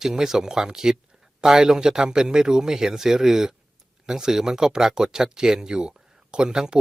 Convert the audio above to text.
จึงไม่สมความคิด ตายลงจะทำเป็นไม่รู้ไม่เห็นเสียรือ หนังสือมันก็ปรากฏชัดเจนอยู่ คนทั้งป